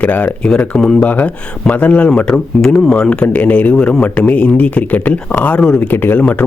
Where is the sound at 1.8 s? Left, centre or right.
Left.